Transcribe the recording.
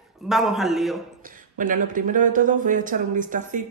Vamos al lío. Bueno, lo primero de todo os voy a echar un vistacito.